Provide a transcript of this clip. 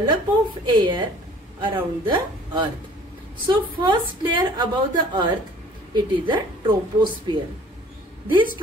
Of air around the earth. So first layer above the earth, it is a troposphere. This